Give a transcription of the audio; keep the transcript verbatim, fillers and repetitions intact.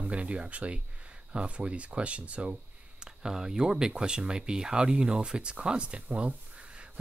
I'm gonna do actually uh, for these questions. So uh, your big question might be, how do you know if it's constant? Well,